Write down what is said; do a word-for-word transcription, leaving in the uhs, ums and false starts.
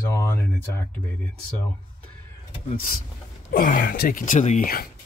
On and it's activated. So let's uh, take you to the